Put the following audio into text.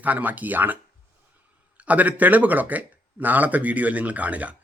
അടിസ്ഥാനമാക്കിയാണ്. അതിന്റെ തെളിവുകളൊക്കെ നാളത്തെ വീഡിയോയിൽ നിങ്ങൾ കാണുക.